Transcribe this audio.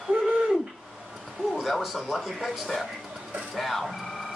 Ooh, that was some lucky picks there. Now,